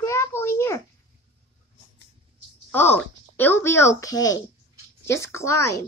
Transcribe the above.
Grapple here. Oh, it will be okay. Just climb.